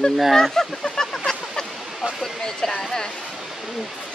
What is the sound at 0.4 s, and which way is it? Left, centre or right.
Goose, centre.